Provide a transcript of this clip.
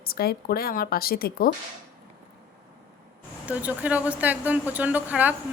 Subscribe করে আমার পাশে থেকো। তো চোখের অবস্থা একদম প্রচণ্ড খারাপ।